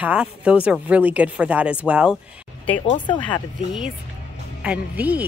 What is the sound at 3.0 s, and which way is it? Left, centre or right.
Speech, left.